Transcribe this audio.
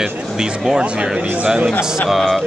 These boards here, these Xilinx